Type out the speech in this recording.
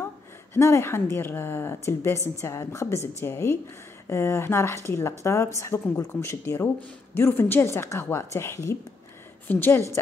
هنا رايحة ندير تلباس نتاع المخبز نتاعي. هنا راحت لي اللقطة، بصح دوك نقول لكم واش ديروا. ديروا فنجان تاع قهوة تاع حليب، فنجان.